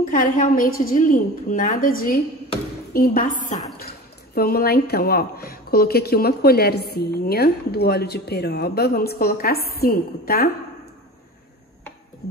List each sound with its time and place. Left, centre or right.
0.0 s a woman's voice: left